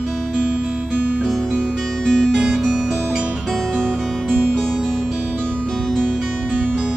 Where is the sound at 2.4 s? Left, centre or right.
Right.